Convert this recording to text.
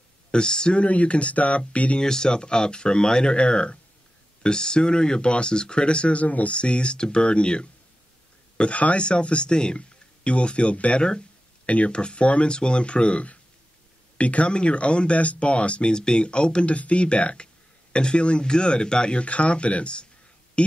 The sooner you can stop beating yourself up for a minor error, the sooner your boss's criticism will cease to burden you. With high self-esteem, you will feel better and your performance will improve. Becoming your own best boss means being open to feedback and feeling good about your competence,